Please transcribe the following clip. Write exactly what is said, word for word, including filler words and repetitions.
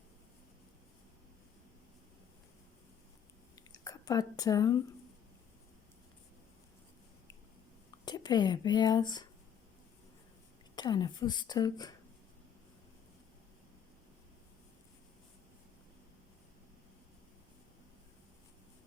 Kapattım. Tepeye beyaz, bir tane fıstık.